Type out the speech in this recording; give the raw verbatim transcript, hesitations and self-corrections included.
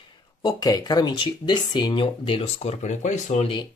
Ok, cari amici del segno dello Scorpione, quali sono le